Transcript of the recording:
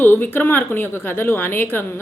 విక్రమార్కుని యొక్క కథలు అనేకంగా.